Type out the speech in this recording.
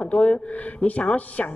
很多你想要想。